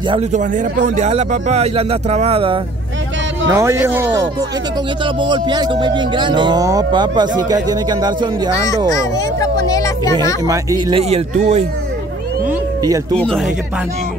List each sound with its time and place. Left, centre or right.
0.1 s speech: right
3.5 s speech: centre
8.9 s speech: centre
10.4 s speech: centre
12.4 s cat: centre